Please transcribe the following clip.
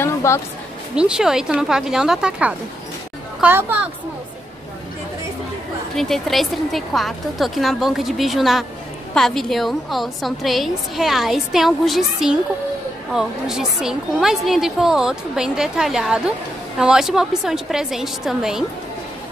No box 28, no pavilhão do Atacado. Qual é o box, moça? 33, 34. 33, 34. Tô aqui na banca de biju na pavilhão. Ó, são R$ 3. Tem alguns de 5. Ó, os de 5. Um mais lindo que o outro, bem detalhado. É uma ótima opção de presente também.